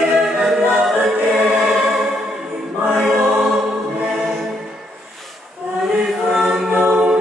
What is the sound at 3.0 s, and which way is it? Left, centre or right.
Choir, centre.